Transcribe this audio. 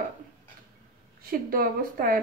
সিদ্ধ অবস্থায়।